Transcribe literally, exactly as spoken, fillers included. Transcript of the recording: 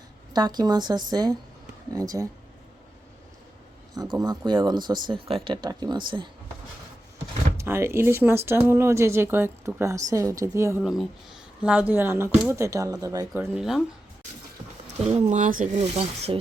টাকি মাছ আছে, এই যে গোমা কুইয়া গন্ধ হচ্ছে কয়েকটা টাকি মাছে। আর ইলিশ মাছটা হলো যে যে কয়েক টুকরা আছে ওইটা দিয়ে হলো আমি লাউ দিয়ে রান্না করবো, তো এটা আলাদা বাই করে নিলাম। চলো মাছ এগুলো বাছছে।